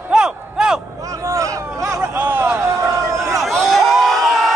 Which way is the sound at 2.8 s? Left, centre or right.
Right.